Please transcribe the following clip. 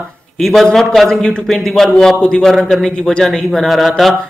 He was not causing you to paint the wall, वो आपको दीवार रंग करने की वजह नहीं बना रहा था।